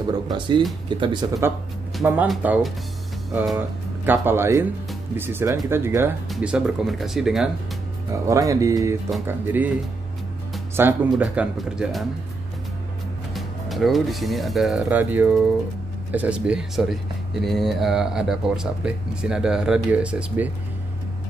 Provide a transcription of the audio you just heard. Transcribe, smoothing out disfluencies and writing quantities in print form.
Beroperasi, kita bisa tetap memantau kapal lain. Di sisi lain kita juga bisa berkomunikasi dengan orang yang di tongkang. Jadi sangat memudahkan pekerjaan. Lalu di sini ada radio SSB, sorry, ini ada power supply. Di sini ada radio SSB.